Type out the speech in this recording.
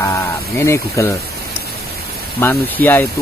Ini Google. Manusia itu.